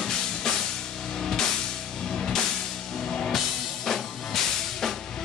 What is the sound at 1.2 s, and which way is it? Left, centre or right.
Music, centre.